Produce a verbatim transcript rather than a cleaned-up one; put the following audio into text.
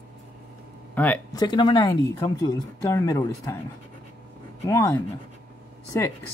Alright, ticket number ninety. Come through. Down the middle this time. One, six.